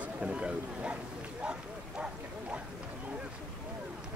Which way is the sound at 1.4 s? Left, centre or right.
Centre.